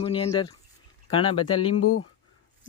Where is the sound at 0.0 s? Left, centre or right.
Centre.